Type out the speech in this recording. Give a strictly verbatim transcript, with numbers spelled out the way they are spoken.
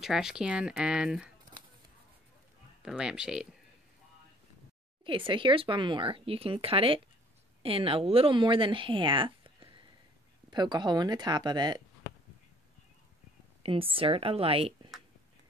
Trash can and the lampshade. Okay, so here's one more. You can cut it in a little more than half, poke a hole in the top of it, insert a light,